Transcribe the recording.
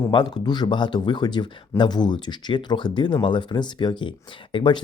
Банку дуже багато виходів на вулицю, що є трохи дивним, але в принципі окей. Як бачите,